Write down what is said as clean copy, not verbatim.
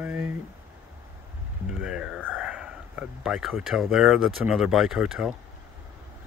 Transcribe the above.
Right there. That bike hotel there. That's another bike hotel.